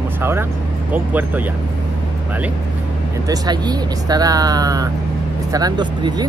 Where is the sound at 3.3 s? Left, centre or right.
Centre.